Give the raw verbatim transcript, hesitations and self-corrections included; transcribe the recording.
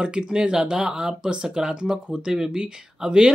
और कितने ज़्यादा आप सकारात्मक होते हुए भी अवेयर।